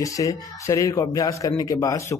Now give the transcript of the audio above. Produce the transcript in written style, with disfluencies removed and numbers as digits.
जिससे शरीर को अभ्यास करने के बाद।